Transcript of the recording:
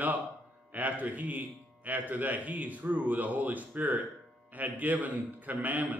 Up after that he, through the Holy Spirit, had given commandments.